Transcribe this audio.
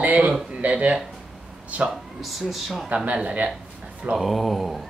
Lay, like that, short. Short. Tamil like that. Floor. Oh.